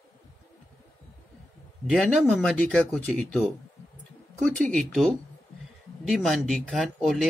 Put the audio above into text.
Diana memandikan kucing itu. Kucing itu dimandikan oleh.